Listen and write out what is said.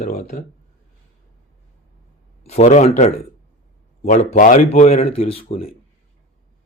తర్వాత ఫరో అంటాడు, వాళ్ళు పారిపోయారని తెలుసుకుని.